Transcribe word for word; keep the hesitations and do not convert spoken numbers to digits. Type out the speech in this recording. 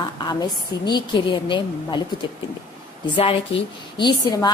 ఆమె సినీ కెరియర్నే మలుపు తిప్పింది. నిజానికి ఈ సినిమా.